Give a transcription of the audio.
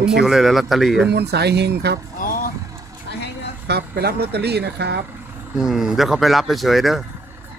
คิวเลยเหรอลอตเตอรี่ ลุงมนสายเฮงครับ อ๋อ สายเฮงครับ ครับไปรับลอตเตอรี่นะครับ เดี๋ยวเขาไปรับไปเฉยเด้อ